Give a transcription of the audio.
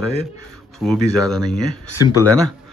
है वो भी ज़्यादा नहीं है, सिंपल है ना।